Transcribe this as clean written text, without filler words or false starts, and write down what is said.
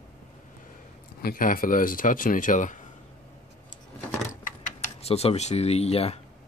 Like half of those are touching each other. So it's obviously the